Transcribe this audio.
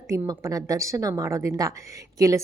ತಿಮ್ಮಪ್ಪನ ದರ್ಶನ ಮಾಡೋದ್ರಿಂದ ಕೆಲಸ.